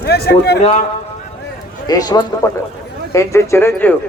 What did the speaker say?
पुतण्या यशवंत पट यांचे चिरंजीव.